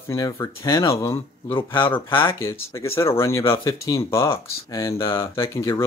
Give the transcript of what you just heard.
You know, for 10 of them, little powder packets, like I said, it'll run you about 15 bucks, and that can get really